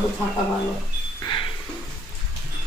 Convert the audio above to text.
থাকা ভালো।